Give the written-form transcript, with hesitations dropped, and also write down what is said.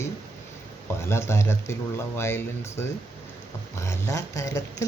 പല തരത്തിലുള്ള വയലൻസ്, പല തരത്തിൽ.